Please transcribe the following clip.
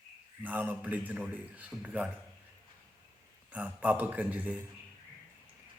ನಾನೊಬ್ಬಳಿದ್ದೆ ನೋಡಿ ಸುಡ್ಗಾಡು. ನಾನು ಪಾಪಕ್ಕಂಜಿದೆ.